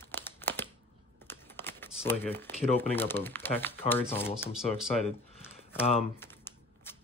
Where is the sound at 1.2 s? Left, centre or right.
Centre.